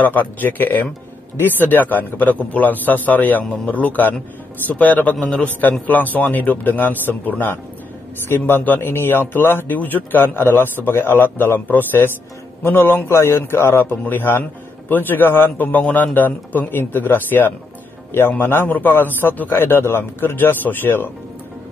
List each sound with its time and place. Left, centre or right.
0.0 s a man's voice: left